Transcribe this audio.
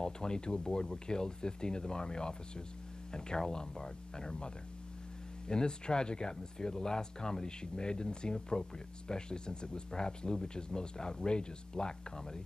All 22 aboard were killed, 15 of them Army officers, and Carole Lombard and her mother. In this tragic atmosphere, the last comedy she'd made didn't seem appropriate, especially since it was perhaps Lubitsch's most outrageous black comedy.